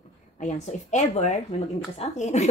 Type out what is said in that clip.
Ayan, so if ever may mag-imbita sa akin,